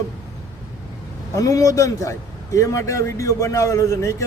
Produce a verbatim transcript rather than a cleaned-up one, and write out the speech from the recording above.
અનુમોદન થાય એ માટે આ વિડીયો બનાવેલો છે, નહીં કે.